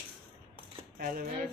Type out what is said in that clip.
Aloe vera.